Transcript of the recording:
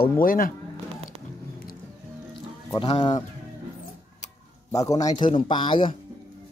មួយណាគាត់ថាបើកូនឯងធ្វើនំប៉ាវ។